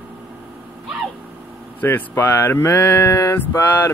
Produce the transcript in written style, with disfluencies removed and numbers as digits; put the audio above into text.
Say Spider-Man, Spider.